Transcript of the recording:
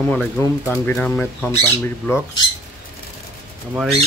আসসালামু আলাইকুম, Tanvir Ahmed from Tanvir blogs. আমার এই